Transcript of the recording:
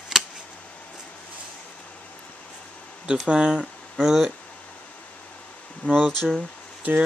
Define Ehrlich-Molitzer theorem.